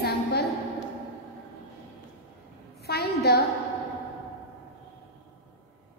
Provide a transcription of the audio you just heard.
Example, find the